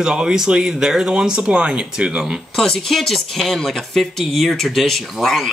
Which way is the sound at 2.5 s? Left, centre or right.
Centre.